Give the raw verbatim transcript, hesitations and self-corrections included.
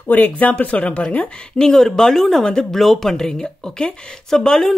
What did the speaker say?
ஒரு எக்ஸாம்பிள் சொல்கிறேன் பாருங்க. நீங்கள் ஒரு பலூனை வந்து ப்ளோ பண்ணுறீங்க. Okay, so balloon.